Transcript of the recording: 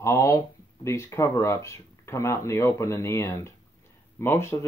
All these cover-ups come out in the open in the end. Most of